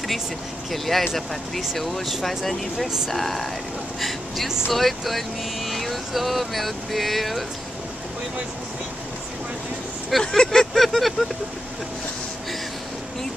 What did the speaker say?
Patrícia, que aliás a Patrícia hoje faz aniversário, 18 aninhos, oh meu Deus. Põe mais uns 20 em cima disso.